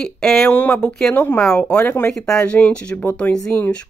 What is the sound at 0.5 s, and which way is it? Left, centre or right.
Speech, left.